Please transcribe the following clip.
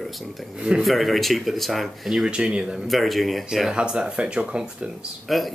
Or something. We were very, very cheap at the time. And you were junior then? Very junior, yeah. So how did that affect your confidence?